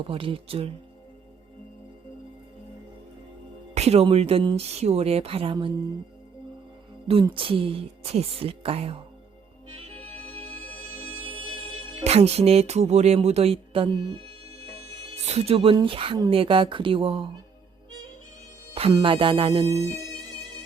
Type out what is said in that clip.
버릴 줄. 피로 물든 10월의 바람은 눈치챘을까요? 당신의 두 볼에 묻어있던 수줍은 향내가 그리워 밤마다 나는.